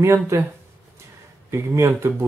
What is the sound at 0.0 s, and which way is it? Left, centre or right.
Speech, right.